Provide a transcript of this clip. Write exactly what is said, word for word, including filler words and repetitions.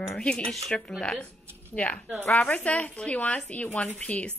He can eat strip from that. Like this? Yeah. Robert said he wants to eat one piece.